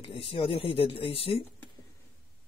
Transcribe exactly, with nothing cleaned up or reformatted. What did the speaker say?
ال I C غادي نحيد هاد ال I C.